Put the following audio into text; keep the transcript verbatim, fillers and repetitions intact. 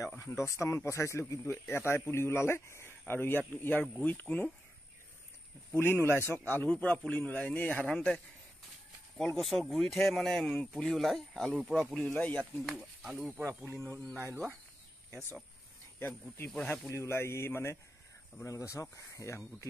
দহটামান পচাইছিলোঁ, কিন্তু এটাই পুলি ওলালে। আৰু ইয়াত ইয়াৰ গুৰিত কোনো পুলি নোলায়। চাওক, আলুৰ পৰা পুলি নোলায়। এনেই সাধাৰণতে কলগছৰ গুৰিতহে মানে পুলি ওলায়, আলুৰ পৰা পুলি ওলায়। ইয়াত কিন্তু আলুৰ পৰা পুলি নাই ওলোৱা। এয়া চাওক, ইয়াত গুটিৰ পৰাহে পুলি ওলায়। ই মানে আপোনালোকে চাওক, এয়া গুটি।